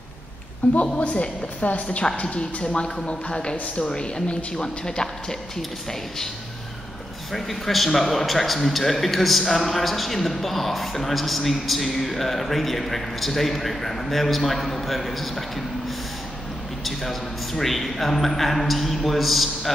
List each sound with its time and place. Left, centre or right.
0.6 s a woman's voice: left; by 6.2 s centre
7.3 s a man's voice: centre
16.8 s a man's voice: centre